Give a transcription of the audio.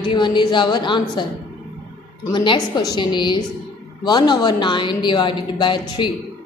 91 is our answer. Our next question is 1 over 9 divided by 3.